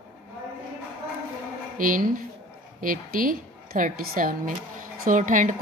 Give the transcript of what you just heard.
इन 1837 में। Short hand.